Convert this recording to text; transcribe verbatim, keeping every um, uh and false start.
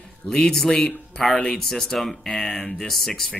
LeadsLeap, Power Lead System, and this six-figure.